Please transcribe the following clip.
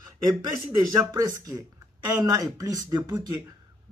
Epesi déjà presque un an et plus depuis que.